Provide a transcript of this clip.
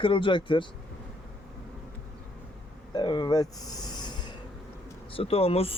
Kırılacaktır. Evet. Stoğumuz.